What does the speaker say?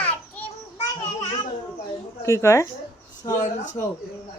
কি কয়? সনসো।